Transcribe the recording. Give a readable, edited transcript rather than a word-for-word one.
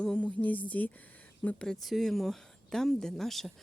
Гнізді. Ми працюємо там, де наша.